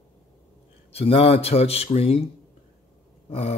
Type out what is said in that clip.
It's a non-touch screen.